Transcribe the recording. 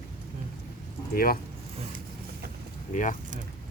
ดีปะ ดีปะ